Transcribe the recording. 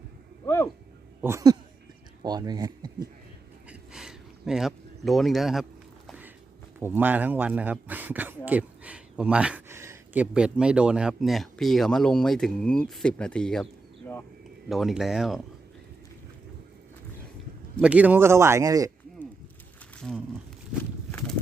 โอ้ ปอนเป็นไง นี่ครับ โดนอีกแล้วนะครับ ผมมาทั้งวันนะครับ เก็บผมมาเก็บเบ็ดไม่โดนนะครับ เนี่ย พี่เขามาลงไม่ถึง10 นาทีครับ เหรอ โดนอีกแล้ว เมื่อกี้ตรงนู้นก็สวายไงพี่ อืม อืม